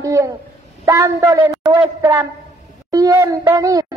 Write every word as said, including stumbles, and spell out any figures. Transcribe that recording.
Dándole nuestra bienvenida.